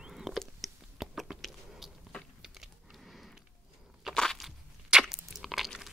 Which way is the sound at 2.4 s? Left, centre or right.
Centre.